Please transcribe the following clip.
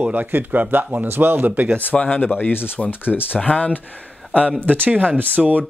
I could grab that one as well, the bigger Zweihander, but I use this one because it's to hand. The two-handed sword,